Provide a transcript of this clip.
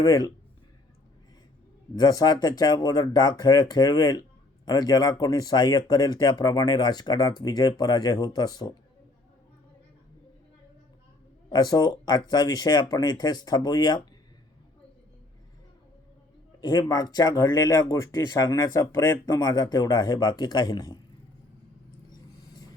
खेळवेल, जसा त्याच्या अगोदर डाग खेळवेल आणि ज्याला कोणी सहाय्य करेल त्याप्रमाणे राजकारणात विजय पराजय होत असतो. असो, आजचा विषय आपण इथेच थांबवूया. हे मागच्या घडलेल्या गोष्टी सांगण्याचा प्रयत्न माझा तेवढा आहे, बाकी काही नाही.